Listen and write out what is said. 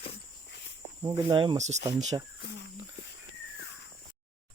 Ang ganda yun, masustansya.